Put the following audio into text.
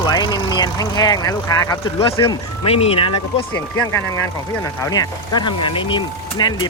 วยๆเนียนๆแห้งๆนะลูกค้าครับจุดรั่วซึมไม่มีนะแล้วก็พวกเสียงเครื่องการทำงานของเครื่องยนต์ของเขาเนี่ยก็ทำงานได้นิ่มแน่นดี